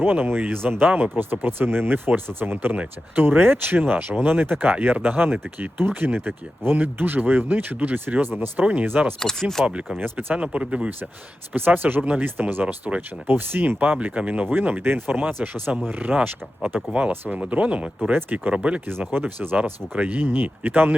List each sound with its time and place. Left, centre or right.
0.0 s speech: right
0.9 s speech: right
1.1 s speech: right
8.9 s speech: right
9.2 s speech: centre
10.0 s speech: right
11.5 s speech: right
12.6 s speech: right
13.2 s speech: right
15.3 s speech: right
18.5 s speech: right
18.9 s speech: right
19.2 s speech: right